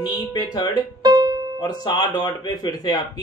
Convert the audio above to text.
नी पे थर्ड और सा डॉट पे फिर से आपकी।